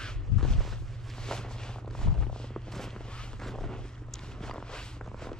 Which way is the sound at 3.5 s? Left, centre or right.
Centre.